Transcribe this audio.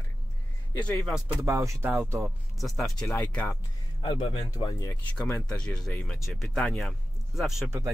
Jeżeli Wam spodobało się to auto, zostawcie lajka albo ewentualnie jakiś komentarz, jeżeli macie pytania. Zawsze.